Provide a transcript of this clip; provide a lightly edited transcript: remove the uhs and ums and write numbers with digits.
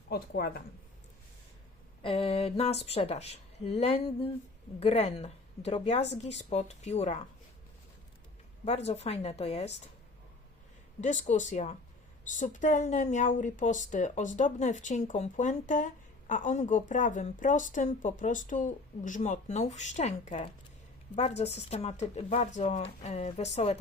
Odkładam. Na sprzedaż. Lengren. Drobiazgi spod pióra. Bardzo fajne to jest. Dyskusja. Subtelne miał riposty, ozdobne w cienką puentę, a on go prawym prostym po prostu grzmotnął w szczękę. Bardzo wesołe.